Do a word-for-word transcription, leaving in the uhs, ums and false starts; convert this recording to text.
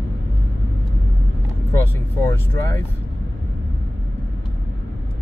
Crossing Forest Drive.